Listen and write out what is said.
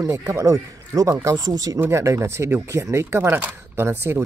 Này các bạn ơi, lốp bằng cao su xịn luôn nha. Đây là xe điều khiển đấy các bạn ạ. Toàn là xe đồ.